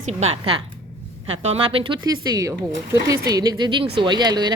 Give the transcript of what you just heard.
50 บาทค่ะ ค่ะ ต่อมาเป็นชุดที่4โอ้โหชุดที่4นี่จะยิ่งสวยใหญ่เลยนะ